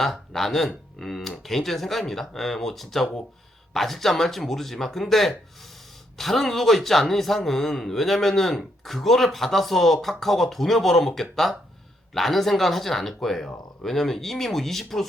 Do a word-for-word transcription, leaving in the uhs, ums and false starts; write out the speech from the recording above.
라는 음, 개인적인 생각입니다. 예, 뭐 진짜고 맞을지 안 맞을지 모르지만, 근데 다른 의도가 있지 않는 이상은, 왜냐면은 그거를 받아서 카카오가 돈을 벌어먹겠다? 라는 생각은 하진 않을 거예요. 왜냐면 이미 뭐 이십 퍼센트.